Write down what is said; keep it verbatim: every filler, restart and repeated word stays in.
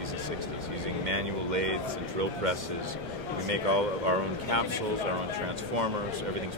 And sixties, using manual lathes and drill presses. We make all of our own capsules, our own transformers, everything's